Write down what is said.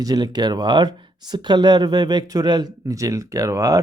Nicelikler var. Skaler ve vektörel nicelikler var.